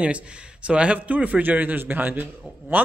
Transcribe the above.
Anyways, so I have two refrigerators behind me. One